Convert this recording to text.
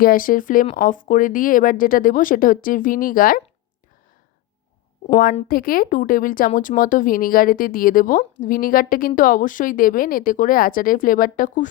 গ্যাসের flame of করে দিয়ে এবার যেটা দেবো সেটা হচ্ছে ভিনিগার। 1 থেকে 2 টেবিল চামচ মতো ভিনিগার এতে দিয়ে দেবো। ভিনিগারটা কিন্তু অবশ্যই দেবেন, এতে করে আচারের ফ্লেভারটা খুব